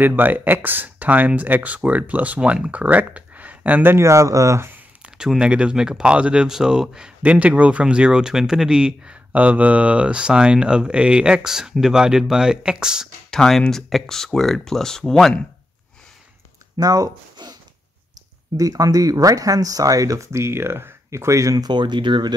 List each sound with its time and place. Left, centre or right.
0.0 s speech: right
4.0 s speech: right
5.0 s speech: centre
7.2 s speech: right
13.3 s speech: centre
16.8 s speech: right
18.6 s speech: right
20.2 s speech: right